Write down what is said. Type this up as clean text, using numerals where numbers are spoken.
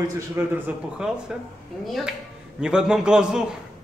Шредер запыхался? Нет. Ни в одном глазу.